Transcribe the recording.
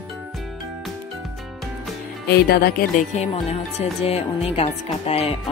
এই দাদাকে দেখেই মনে হচ্ছে যে উনি গাছ কাটায়।